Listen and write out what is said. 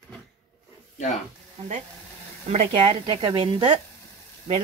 ഉണ്ട്. നമ്മുടെ ക്യാരറ്റൊക്കെ വെന്ത്.